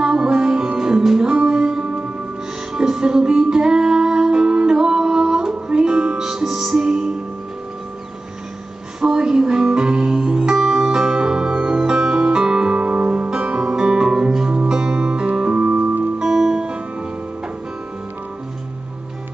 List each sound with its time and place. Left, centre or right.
0.0 s music: centre
1.3 s music: right
1.9 s music: right
2.7 s music: centre
9.0 s music: centre
10.6 s music: centre; by 12.8 s right
12.8 s music: right
13.3 s music: right
15.6 s music: right
16.3 s music: centre
16.5 s music: right